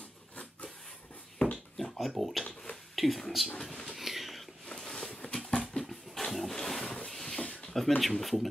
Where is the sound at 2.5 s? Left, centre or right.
Left.